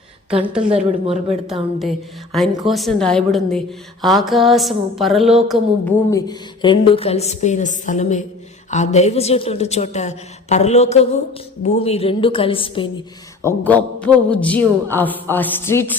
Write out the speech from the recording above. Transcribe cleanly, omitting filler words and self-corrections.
గంటల తరబడి మొరపెడతా ఉంటే ఆయన కోసం రాయబడింది, ఆకాశము పరలోకము భూమి రెండు కలిసిపోయిన స్థలమే. ఆ దైవజనుడి చోట పరలోకము భూమి రెండు కలిసిపోయింది. ఒక గొప్ప ఉద్యమం ఆ స్ట్రీట్స్.